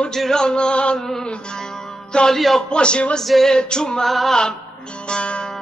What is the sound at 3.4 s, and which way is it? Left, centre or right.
Music, left.